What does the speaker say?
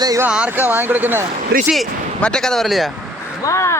ഇവ ആർക്കാ വാങ്ങിക്കൊടുക്കുന്നത്? ഋഷി മറ്റേ കഥ പറയില്ല.